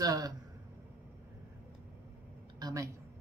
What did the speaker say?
Me.